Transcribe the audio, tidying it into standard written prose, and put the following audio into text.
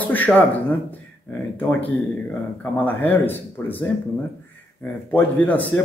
Chaves, né? Então aqui a Kamala Harris, por exemplo, né, pode vir a ser a